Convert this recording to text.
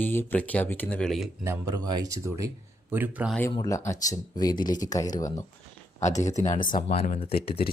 പ്രഖ്യാപിക്കുന്ന വേളയിൽ നമ്പർ വായിച്ചതോടെ ഒരു പ്രായമുള്ള അച്ഛൻ വേദിയിലേക്ക് കയറി വന്നു. അദ്ദേഹത്തിനാണ് സമ്മാനമെന്ന് തെറ്റിദ്ധരിച്ചു.